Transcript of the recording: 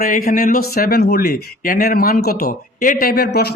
এখানে হলো 7 হলে এন এর মান কত, এই টাইপের প্রশ্ন।